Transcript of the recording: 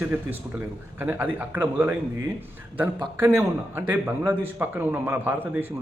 చర్య తీసుకుంటలేరు. కానీ అది అక్కడ మొదలైంది. దాని పక్కనే ఉన్న, అంటే బంగ్లాదేశ్ పక్కన ఉన్న మన భారతదేశం.